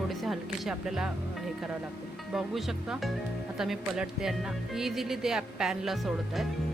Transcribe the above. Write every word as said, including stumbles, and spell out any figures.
थोडेसे हलकेसे आपल्याला हे करावं लागतं. बघू शकता, आता मी पलटते यांना. इझिली ते पॅनला सोडत आहेत.